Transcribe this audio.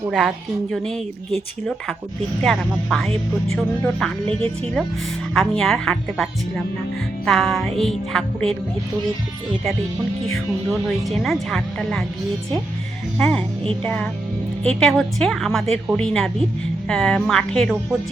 ওরা তিনজনে গেছিলো ঠাকুর দেখতে, আর আমার পায়ে প্রচণ্ড টান লেগেছিলো, আমি আর হাঁটতে পারছিলাম না। তা এই ঠাকুরের ভেতরে এটা দেখুন কি সুন্দর হয়েছে না, ঝাড়টা লাগিয়েছে। হ্যাঁ, এটা এটা হচ্ছে আমাদের হরিনাভির মাঠের ওপর।